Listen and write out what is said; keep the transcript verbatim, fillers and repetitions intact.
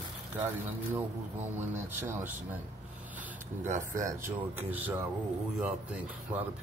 Gotti, let me know who's gonna win that challenge tonight. We got Fat Joe against Ja Rule. Who y'all think? A lot of people.